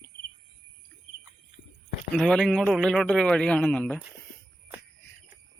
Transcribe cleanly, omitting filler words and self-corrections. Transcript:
അതുപോലെ ഇങ്ങോട്ട് ഉള്ളിലോട്ടൊരു വഴി കാണുന്നുണ്ട്.